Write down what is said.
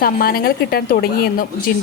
സമ്മാനങ്ങൾ കിട്ടാൻ തുടങ്ങിയെന്നും ജിന്റോ.